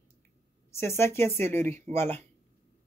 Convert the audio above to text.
C'est ça qui est céleri, voilà.